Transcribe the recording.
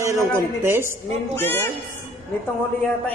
Mayroong contest? Ganyan? Nitong huli yata.